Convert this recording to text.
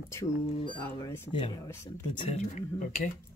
2 hours, 3 hours, something. Etc. Okay.